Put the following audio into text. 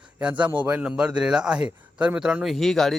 यांचा mobile number दिलेला आहे. तर मित्रांनो, ही गाडी.